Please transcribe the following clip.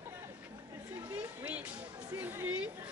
Sylvie? Oui. Sylvie.